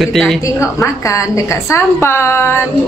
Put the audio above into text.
Kita tengok makan dekat sampan.